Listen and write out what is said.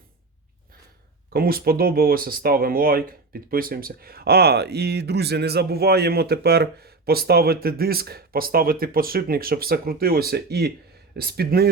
Кому сподобалося, ставимо лайк, підписуємося. А, і, друзі, не забуваємо тепер поставити диск, поставити подшипник, щоб все крутилося і з-під низу.